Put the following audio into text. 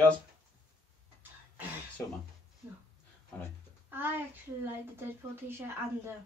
Yours? Superman? No. Alright. I actually like the Deadpool t-shirt and the